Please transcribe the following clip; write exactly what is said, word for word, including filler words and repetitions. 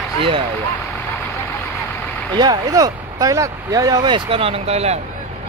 Iya, iya. Iya, itu toilet. Ya ya wes kono nang toilet.